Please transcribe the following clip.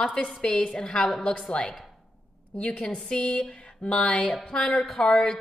Office space and how it looks like. You can see my planner cards.